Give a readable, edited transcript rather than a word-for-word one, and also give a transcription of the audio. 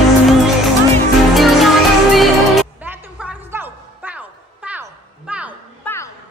Bathroom Chronicles, go. Bow, bow, bow, bow.